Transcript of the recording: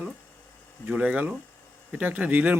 জ্বলে গেল। এটা একটা রিলের।